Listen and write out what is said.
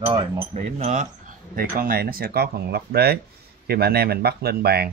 Rồi một điểm nữa thì con này nó sẽ có phần lót đế, khi mà anh em mình bắt lên bàn.